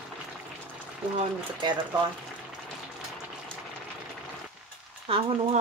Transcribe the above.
ውሃውን ምጥጥ ያደርገዋል። አሁን ውሃ